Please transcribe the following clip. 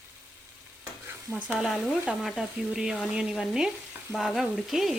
మసాలాలు, టమాటా puree, onion ఇవన్నీ బాగా ఉడికి.